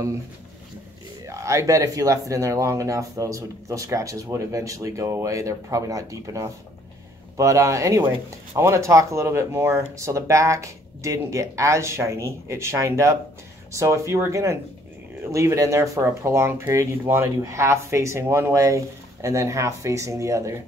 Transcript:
I bet if you left it in there long enough, those scratches would eventually go away. They're probably not deep enough. But anyway, I want to talk a little bit more. So the back didn't get as shiny. It shined up. So if you were going to leave it in there for a prolonged period, you'd want to do half facing one way and then half facing the other.